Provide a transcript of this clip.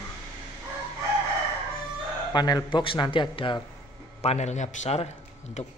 Panel box nanti ada panelnya besar untuk